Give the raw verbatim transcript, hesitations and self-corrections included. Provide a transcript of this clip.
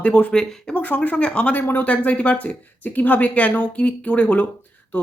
বসবে এবং সঙ্গে সঙ্গে আমাদের মনেও তো অ্যাংজাইটি বাড়ছে যে কীভাবে, কেন, কী করে হলো। তো।